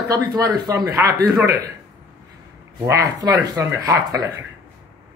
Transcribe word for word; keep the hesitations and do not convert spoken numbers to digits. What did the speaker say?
कभी तुम्हारे सामने हाथ नहीं जोड़े, वो आज तुम्हारे सामने हाथ फैला खड़े।